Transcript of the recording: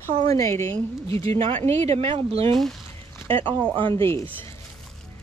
Pollinating, you do not need a male bloom at all on these.